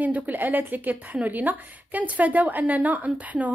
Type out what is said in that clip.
دوك الآلات اللي كيطحنوا لينا كنتفاداو اننا نطحنوهم.